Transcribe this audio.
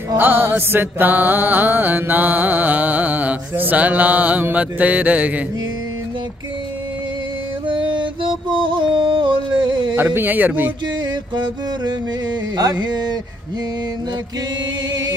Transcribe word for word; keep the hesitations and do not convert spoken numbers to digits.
आस्ताना सलामत रहे। ये नकीर बोले अरबी है अरबी। मुझे कब्र में ये नकीर।